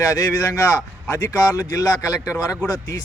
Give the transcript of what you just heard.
అదేవిధంగా అధికారులు జిల్లా కలెక్టర్ వరకు కూడా.